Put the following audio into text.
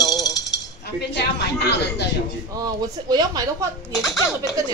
啊，现在要买大人的。哦，我要买的话也是这样的 pattern。